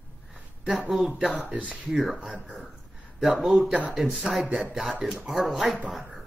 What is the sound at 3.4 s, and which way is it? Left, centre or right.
Speech, centre.